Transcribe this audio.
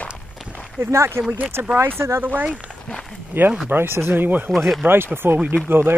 If not, can we get to Bryce another way? Yeah, Bryce isn't anywhere. We'll hit Bryce before we do go there.